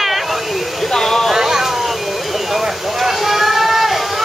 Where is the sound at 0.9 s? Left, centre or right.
Centre.